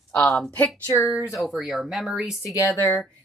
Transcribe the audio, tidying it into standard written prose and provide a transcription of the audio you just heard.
pictures, over your memories together.